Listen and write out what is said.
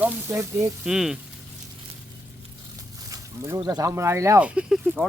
ล้มเจ็บอีก อืม ไม่รู้จะทำอะไรแล้ว